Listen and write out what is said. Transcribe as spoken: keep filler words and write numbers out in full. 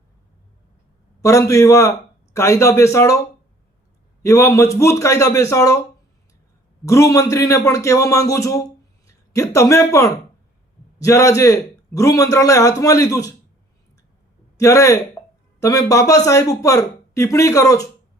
પરંતુ એવા કાયદા બેસાડો, એવા મજબૂત કાયદા બેસાડો. ગૃહમંત્રીને પણ કહેવા માંગુ છું કે તમે પણ જ્યારે આજે ગૃહ મંત્રાલય હાથમાં લીધું છે ત્યારે તમે બાબા સાહેબ ઉપર ટિપ્પણી કરો છો.